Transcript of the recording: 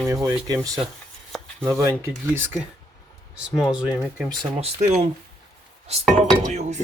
Його якимось новенькі диски. Смазуємо якимось мастилом. Ставимо його.